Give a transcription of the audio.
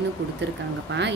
கொடுத்துருக்காங்கப்பா.